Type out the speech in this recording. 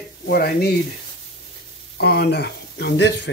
What I need on this fish.